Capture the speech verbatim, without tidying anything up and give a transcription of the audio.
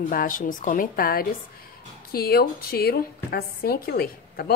Embaixo nos comentários que eu tiro assim que ler, tá bom?